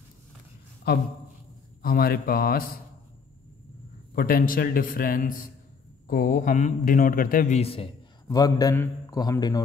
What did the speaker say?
अब हमारे पास potential difference को हम डिनोट करते हैं V से, वर्क डन को हम डिनोट।